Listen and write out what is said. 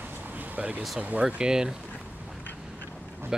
Better get some work in.